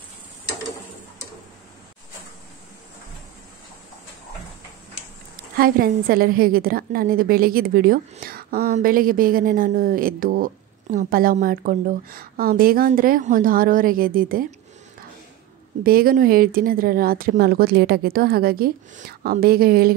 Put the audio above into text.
Hi friends, ಎಲ್ಲರೂ ಹೇಗಿದ್ದೀರಾ? ನಾನಿದು ಬೆಳಗ್ಗಿದ video. ಬೆಳಗ್ಗೆ ಬೇಗನೆ ನಾನು ಎದ್ದು ಪಲಾವ್ ಮಾಡಿಕೊಂಡು, ಬೇಗ ಅಂದರೆ ಒಂದು 6:30ಗೆ ಎದ್ದಿದ್ದೆ. ಬೇಗನೂ ಹೇಳ್ತೀನಿ, ಆದರೆ ರಾತ್ರಿ ಮಲಗೋದು ಲೇಟಾಗಿತ್ತು, ಹಾಗಾಗಿ ಬೇಗ 7.